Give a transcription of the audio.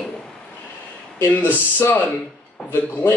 In the sun, the glint.